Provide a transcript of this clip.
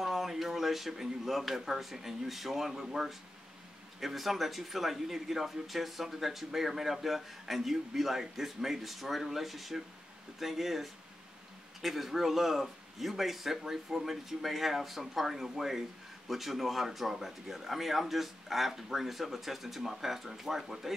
On in your relationship and you love that person and you showing what works, if it's something that you feel like you need to get off your chest, something that you may or may not have done, and you be like, this may destroy the relationship, the thing is, if it's real love, you may separate for a minute, you may have some parting of ways, but you'll know how to draw back together. I mean, I have to bring this up, attesting to my pastor and his wife, what they